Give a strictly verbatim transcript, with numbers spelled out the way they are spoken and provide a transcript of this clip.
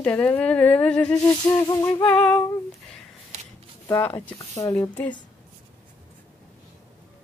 Wrong way round. But I took a photo of this.